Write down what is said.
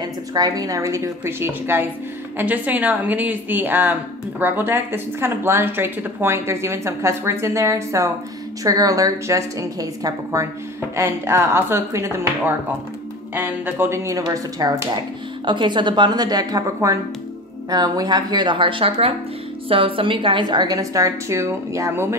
And subscribing. I really do appreciate you guys. And just so you know, I'm going to use the Rebel deck. This one's kind of blunt, straight to the point. There's even some cuss words in there, so trigger alert just in case, Capricorn. And also Queen of the Moon Oracle and the Golden Universal Tarot deck. Okay, so at the bottom of the deck, Capricorn, we have here the heart chakra. So some of you guys are going to start to, yeah, movement.